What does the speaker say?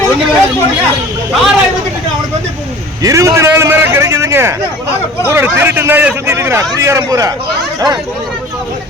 24 மணி நேரம் கிடைக்குதுங்க. பூரா திருட்டு நாயா சுத்திட்டு இருக்கிறான் குடிகாரன் பூரா.